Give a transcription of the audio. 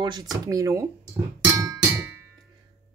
Lžici kmínu.